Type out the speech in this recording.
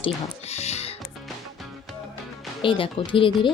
হয়। এই দেখো ধীরে ধীরে।